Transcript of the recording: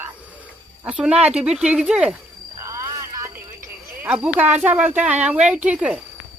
सुना थी भी ठीक जी। अब बुखार छ बोलते आया वही ठीक।